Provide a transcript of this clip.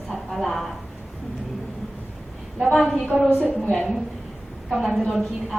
สัตว์ประหลาด แล้วบางทีก็รู้สึกเหมือน กำลังจะโดน kick.